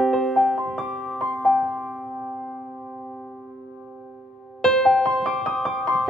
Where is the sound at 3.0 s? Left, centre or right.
Centre.